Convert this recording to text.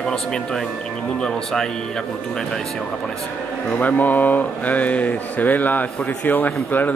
Conocimiento en el mundo de bonsái y la cultura y tradición japonesa. Como vemos, se ve la exposición ejemplares.